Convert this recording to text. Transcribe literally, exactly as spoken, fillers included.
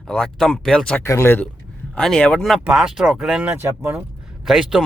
రక్తం పీల్చక్కర్లేదు అని ఎవడన్నా పాస్టర్ ఒక్కడైనా చెప్పమను. క్రైస్తవ.